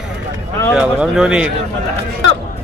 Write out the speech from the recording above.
يلا ممنونين.